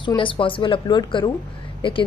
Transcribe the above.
Soon as possible upload करूँ, लेकिन।